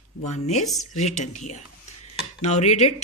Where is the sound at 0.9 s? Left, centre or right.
Centre.